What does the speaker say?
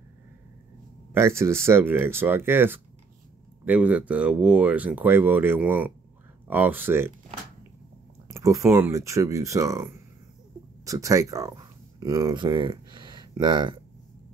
Back to the subject. So I guess they was at the awards and Quavo didn't want Offset performing the tribute song to Takeoff. You know what I'm saying? Now,